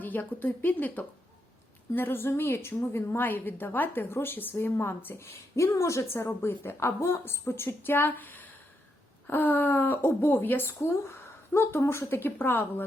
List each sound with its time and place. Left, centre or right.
0.0 s a woman's voice: left
6.2 s a woman's voice: left